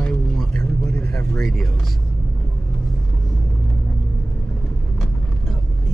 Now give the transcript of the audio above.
I want everybody to have radios. Oh,